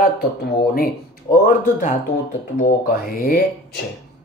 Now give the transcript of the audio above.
તત્વોને અર્ધ ધાતુ તત્વો કહે છે.